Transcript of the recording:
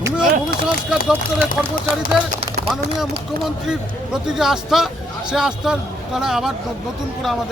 ভূমি সংস্কার দপ্তরের কর্মচারীদের মাননীয় মুখ্যমন্ত্রীর প্রতি যে আস্থা, সে আস্থার তারা আবার নতুন করে আমাদের।